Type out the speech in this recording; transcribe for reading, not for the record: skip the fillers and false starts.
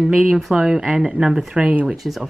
Medium flow, and number 3, which is